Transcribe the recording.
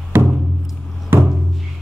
(no speech)